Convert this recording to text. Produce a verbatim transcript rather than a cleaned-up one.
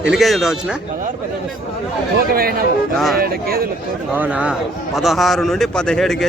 ఎన్ని కేజీలు రావచ్చునా? తూకం వేసినాము, పదిహేడు కేజీలు. అవునా? పదహారు నుండి పదిహేడు.